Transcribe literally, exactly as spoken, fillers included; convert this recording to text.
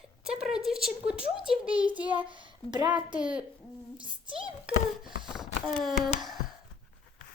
Це про дівчинку Джуді, в неї є брат е, Стінг. Е,